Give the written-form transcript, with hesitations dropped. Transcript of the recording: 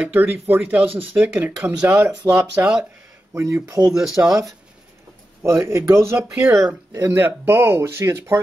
30, 40 thousandths thick, and it comes out, it flops out when you pull this off. Well, it goes up here, and that bow, see, it's